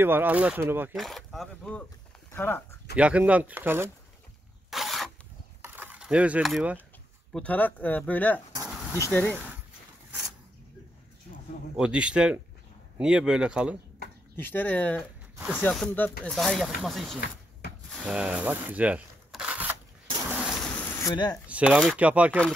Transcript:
Var, anlat onu bakayım. Abi bu tarak. Yakından tutalım. Ne özelliği var? Bu tarak böyle dişleri. O dişler niye böyle kalın? Dişler ısı yalıtımda daha iyi yapışması için. He, bak güzel. Böyle Seramik yaparken bu